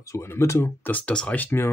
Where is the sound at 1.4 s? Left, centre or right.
Left.